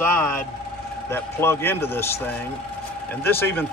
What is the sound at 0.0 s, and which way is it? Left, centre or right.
A man's voice, centre.